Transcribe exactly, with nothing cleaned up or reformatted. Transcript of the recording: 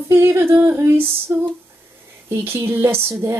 Vive d'un ruisseau et qui laisse derrière.